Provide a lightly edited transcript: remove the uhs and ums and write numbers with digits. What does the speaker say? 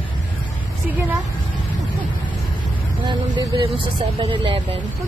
Sige na. Ano nang bibili mo sa 7-Eleven?